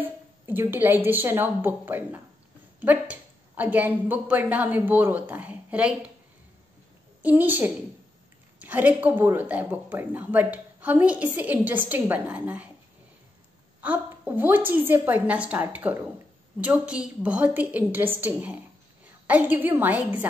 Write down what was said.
Utilization of book पढ़ना। But again book पढ़ना हमें बोर होता है, राइट? इनिशियली हर एक को बोर होता है बुक पढ़ना, बट हमें इसे इंटरेस्टिंग बनाना है। आप वो चीज़ें पढ़ना स्टार्ट करो जो कि बहुत ही इंटरेस्टिंग है। I give you my example.